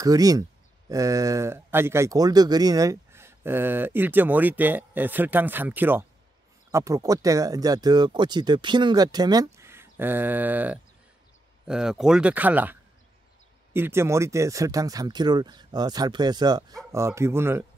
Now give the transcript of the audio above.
그린, 아직까지 골드 그린을 1.5리터 설탕 3kg, 앞으로 꽃대가 이제 더 꽃이 더 피는 것 같으면 골드 칼라 1.5리터 설탕 3kg를 살포해서 비분을.